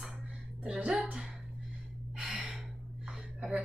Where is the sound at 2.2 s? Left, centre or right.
Right.